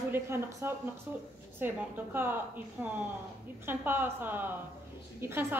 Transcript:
Les cas نقصوا، c'est bon. دوكا ils prennent pas ça, ils prennent ça.